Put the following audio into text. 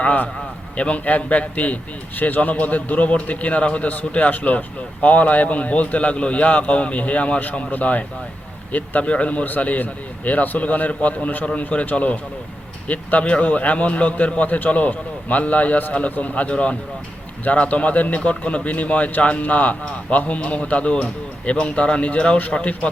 এবং এক ব্যক্তি সে জনপদের দূরবর্তী কিনারা হতে ছুটে আসলো। ক্বালা, এবং বলতে লাগলো, ইয়া কওমি, হে আমার সম্প্রদায়, ইত্তাবিউল মুরসালিন, হে রাসূলগণের পথ অনুসরণ করে চলো। ইত্তাবিউ, এমন লোকদের পথে চলো, মাল্লা ইয়াসআলুকুম আজরান, যারা তোমাদের নিকট কোনো বিনিময় চান না, ওয়াহুম মুহতাদুন, এবং তারা নিজেরাও সঠিক পথ।